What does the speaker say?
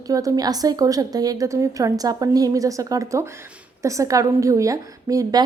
किंवा तुम्ही असंही करू शकता की एकदा तुम्ही फ्रंटचा आपण नेहमी जसं काढतो तसं काढून घेऊया. मी बॅक.